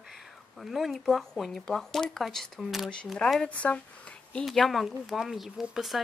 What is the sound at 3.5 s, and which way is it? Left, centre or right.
Speech, left.